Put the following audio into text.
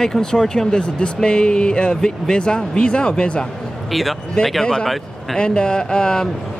Consortium, there's a display VESA or VESA? Either. They go by both. And